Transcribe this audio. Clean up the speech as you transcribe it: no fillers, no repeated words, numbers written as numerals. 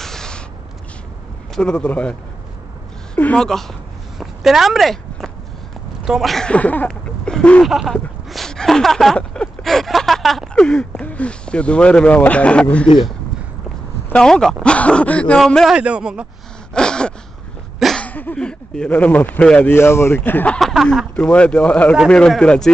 Eso no te otra vez. Moco. ¿Tienes hambre? Toma. Tío, tu madre me va a matar algún día. ¿Tengo moco? No, hombre, tengo moco. Tío, no eres más fea, tía, porque tu madre te va a dar comida con tirachita.